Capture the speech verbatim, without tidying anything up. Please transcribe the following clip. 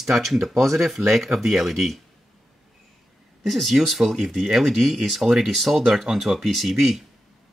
Touching the positive leg of the L E D. This is useful if the L E D is already soldered onto a P C B.